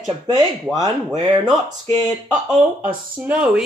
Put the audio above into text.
A big one. We're not scared. Uh-oh, a snowy.